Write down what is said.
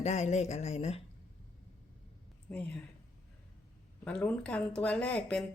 ได้เลขอะไรนะ นี่ค่ะ มาลุ้นกันตัวแรกเป็น